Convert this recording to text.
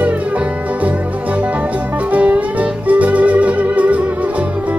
(no speech)